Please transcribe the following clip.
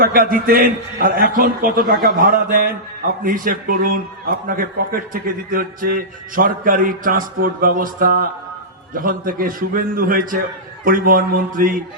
টাকা দিতেন আর এখন কত টাকা ভাড়া দেন আপনি হিসেব করুন। আপনাকে পকেট থেকে দিতে হচ্ছে। সরকারি ট্রান্সপোর্ট ব্যবস্থা যখন থেকে শুভেন্দু হয়েছে পরিবহন মন্ত্রী,